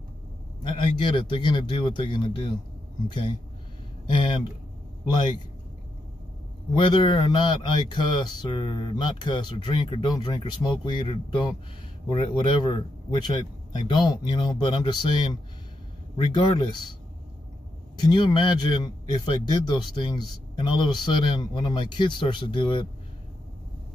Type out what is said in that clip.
I get it. They're going to do what they're going to do, okay? And, like, whether or not I cuss or not cuss or drink or don't drink or smoke weed or don't, or whatever, which I don't, you know, but I'm just saying, regardless, can you imagine if I did those things and all of a sudden one of my kids starts to do it?